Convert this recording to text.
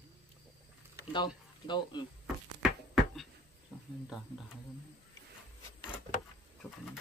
Đâu đâu ừ.